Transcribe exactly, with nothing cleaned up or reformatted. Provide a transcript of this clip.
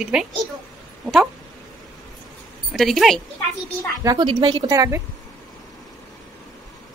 দিদিভাই উঠাও, ওটা দিদিভাই রাখো। দিদিভাইকে কোথায় রাখবে?